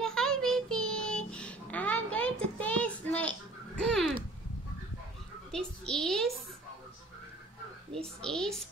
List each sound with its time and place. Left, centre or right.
0.0 s child singing: centre
5.5 s a child's voice: centre
8.0 s a woman's voice: centre